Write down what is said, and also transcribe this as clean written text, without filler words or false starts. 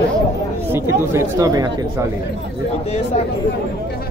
5.200 também aqueles ali. E tem esse aqui.